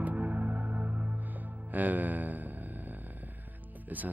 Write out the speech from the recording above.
Evet. Esas.